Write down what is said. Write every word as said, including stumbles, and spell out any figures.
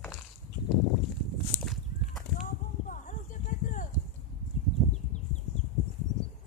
Jo, bomba, hele, už jde Petr.